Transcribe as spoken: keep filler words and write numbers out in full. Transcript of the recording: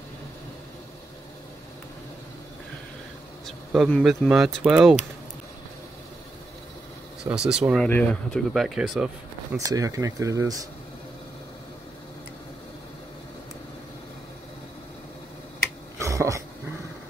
It's a problem with my twelve. So it's this one right here. I took the back case off. Let's see how connected it is.